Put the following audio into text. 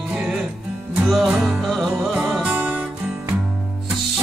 Je dala.